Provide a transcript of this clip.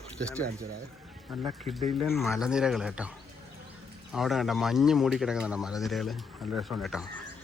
Just കാണിച്ചു തരാം. നല്ല കിടിലൻ മലനിരകൾ കേട്ടോ. അവിടെ കണ്ട മഞ്ഞ് മൂടി കിടക്കുന്നുണ്ട് മലനിരകൾ, നല്ല രസമുണ്ട് കേട്ടോ.